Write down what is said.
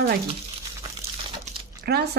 Lagi. Rasa.